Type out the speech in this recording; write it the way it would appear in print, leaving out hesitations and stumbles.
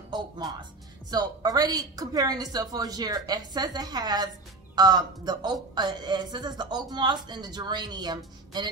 Oak moss. So already comparing this to a Fougere, it says it has it says it's the oak moss and the geranium, and